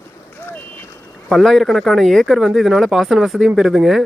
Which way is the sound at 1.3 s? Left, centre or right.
Centre.